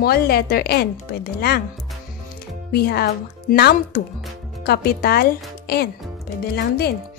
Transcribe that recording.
Small letter N, pwede lang. We have num2, capital N, pwede lang din.